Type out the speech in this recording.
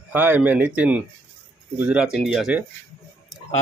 हाय, मैं नितिन, गुजरात, इंडिया से।